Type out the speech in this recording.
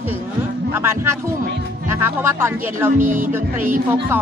ถึงประมาณ5 ทุ่มนะคะ เพราะว่าตอนเย็นเรามีดนตรีโฟล์คซอง